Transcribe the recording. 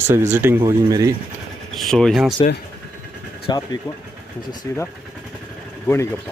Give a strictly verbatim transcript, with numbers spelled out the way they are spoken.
से विजिटिंग होगी मेरी। सो यहाँ से चाय पी को यहाँ से सीधा गोनीगप्पा।